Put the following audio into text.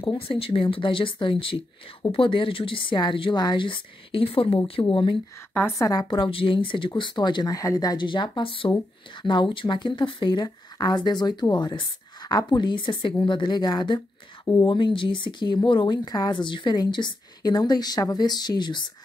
Consentimento da gestante. O Poder Judiciário de Lages informou que o homem passará por audiência de custódia. Na realidade, já passou na última quinta-feira, às 18 horas. A polícia, segundo a delegada, o homem disse que morou em casas diferentes e não deixava vestígios.